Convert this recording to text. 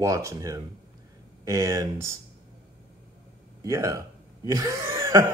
Watching him. And yeah.